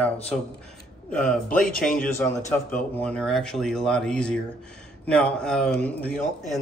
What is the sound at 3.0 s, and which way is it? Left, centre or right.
Speech, centre.